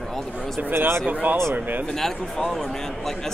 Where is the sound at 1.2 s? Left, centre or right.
Right.